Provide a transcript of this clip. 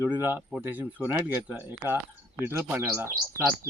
जोडीला पोटॅशियम सोनाईट घ्यायचा, 1 लिटर पाण्याला 7.